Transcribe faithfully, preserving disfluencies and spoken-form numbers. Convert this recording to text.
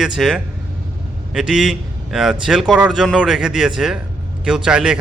দিয়েছে, এটি সেল করার জন্য রেখে দিয়েছে, কেউ চাইলে।